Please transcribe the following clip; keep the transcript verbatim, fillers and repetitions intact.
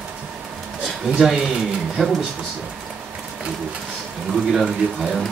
굉장히 해보고 싶었어요. 그리고 연극이라는 게 과연.